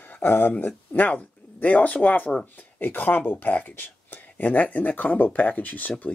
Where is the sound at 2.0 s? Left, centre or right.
Left.